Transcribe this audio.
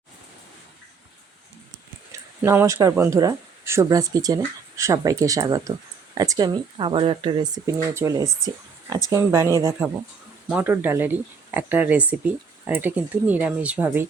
নমস্কার বন্ধুরা, শুভ্রাজ কিচেনে সবাইকে স্বাগত। আজকে আমি আবারও একটা রেসিপি নিয়ে চলে এসেছি। আজকে আমি বানিয়ে দেখাবো মটর ডালেরই একটা রেসিপি, আর এটা কিন্তু নিরামিষভাবেই।